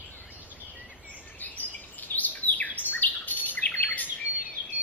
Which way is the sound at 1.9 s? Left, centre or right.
Left.